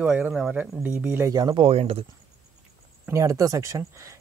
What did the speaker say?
Wire നേരെ DBയിലേക്കാണ് പോകേണ്ടത്. ഇനി അടുത്ത സെക്ഷൻ.